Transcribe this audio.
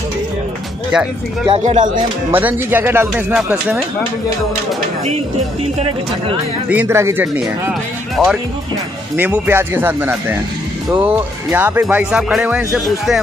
क्या क्या क्या डालते हैं मदन जी, क्या क्या डालते हैं इसमें आप खस्ते में? तीन तरह की चटनी। तीन तरह की चटनी है और नींबू प्याज के साथ बनाते हैं। तो यहाँ पे भाई साहब खड़े हुए हैं, इनसे पूछते हैं।